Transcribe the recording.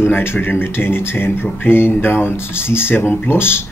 Nitrogen, methane, ethane, propane down to C7 plus.